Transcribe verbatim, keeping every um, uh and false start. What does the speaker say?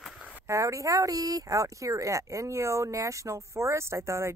Howdy, howdy! Out here at Inyo National Forest. I thought I'd